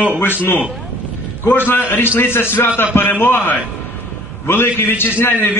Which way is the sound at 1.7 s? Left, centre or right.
Left.